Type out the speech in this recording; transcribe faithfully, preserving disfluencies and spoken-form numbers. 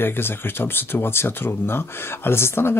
Jak jest jakaś tam sytuacja trudna, ale zastanawiam